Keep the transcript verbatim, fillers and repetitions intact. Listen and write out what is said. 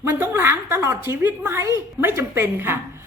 มันต้องล้างตลอดชีวิตไหม ไม่จำเป็นค่ะ